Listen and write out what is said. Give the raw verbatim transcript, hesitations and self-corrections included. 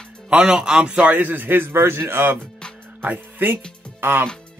Oh no, I'm sorry. This is his version of, I think, um,